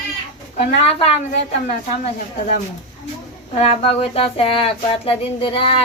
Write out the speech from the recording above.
না আপা, আমি যাইতাম না, সামনে সপ্তাহে যাবো। আর আব্বা কইতাছে কয়েকটা দিন ধরে।